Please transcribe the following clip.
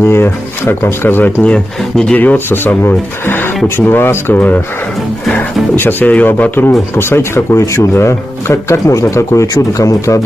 Не, как вам сказать, не дерется со мной. Очень ласковая. Сейчас я ее оботру. Посмотрите, какое чудо, а? Как можно такое чудо кому-то отдать?